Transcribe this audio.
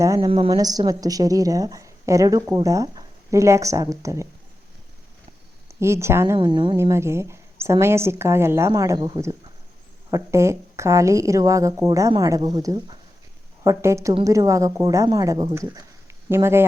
ನಮ್ಮ ಮನಸ್ಸು ಮತ್ತು ಶರೀರ ಎರಡೂ ಕೂಡ ರಿಲ್ಯಾಕ್ಸ್ ಆಗುತ್ತವೆ. ಈ ಧ್ಯಾನವನ್ನು ನಿಮಗೆ ಸಮಯ ಸಿಕ್ಕಾಗೆಲ್ಲ ಮಾಡಬಹುದು. ಹೊಟ್ಟೆ ಖಾಲಿ ಇರುವಾಗ ಕೂಡ ಮಾಡಬಹುದು, ಹೊಟ್ಟೆ ತುಂಬಿರುವಾಗ ಕೂಡ ಮಾಡಬಹುದು. ನಿಮಗೆ.